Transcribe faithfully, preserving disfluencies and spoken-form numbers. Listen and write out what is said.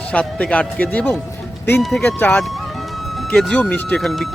সাত থেকে আট কেজি এবং তিন থেকে চার কেজিও মিষ্টি এখানে বিক্রি।